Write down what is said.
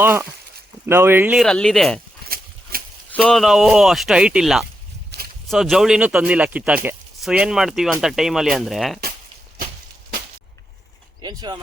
ನಾವು ಎಳ್ನೀರು ಅಲ್ಲಿದೆ. ಸೊ ನಾವು ಅಷ್ಟು ಹೈಟ್ ಇಲ್ಲ, ಸೊ ಜವಳಿನೂ ತಂದಿಲ್ಲ ಕಿತ್ತಕ್ಕೆ. ಸೊ ಏನು ಮಾಡ್ತೀವಿ ಅಂತ ಟೈಮಲ್ಲಿ ಅಂದರೆ ಏನು ಶಿವ?